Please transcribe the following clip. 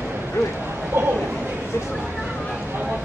Really? Oh.